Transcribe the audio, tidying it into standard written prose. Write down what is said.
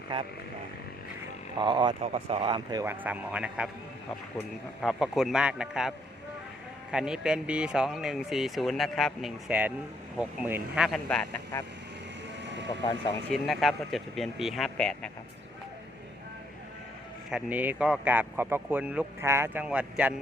ครับผอ.ธกสอำเภอวังสามหมอนะครับ ขอบคุณขอบพระคุณมากนะครับ คันนี้เป็น B2140 นะครับ 165,000 บาทนะครับ อุปกรณ์ 2 ชิ้นนะครับรถจดทะเบียนปี 58 นะครับ คันนี้ก็กราบขอบพระคุณลูกค้าจังหวัดจันท